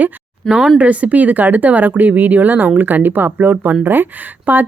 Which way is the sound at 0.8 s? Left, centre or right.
Right.